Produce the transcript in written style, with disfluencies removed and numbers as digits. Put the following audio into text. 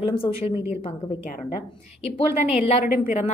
Social മീഡിയയിൽ പങ്കുവയ്ക്കാറുണ്ട്. ഇപ്പോൾ തന്നെ എല്ലാവരുടെയും പിറന്നാൾ.